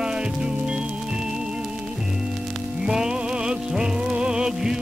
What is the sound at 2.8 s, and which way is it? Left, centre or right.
Music, centre.